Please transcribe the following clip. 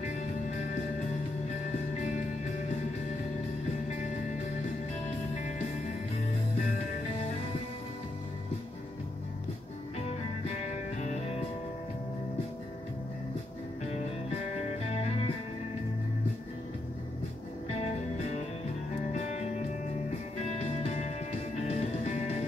(no speech)